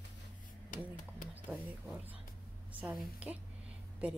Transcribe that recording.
Miren cómo estoy de gorda. ¿Saben qué?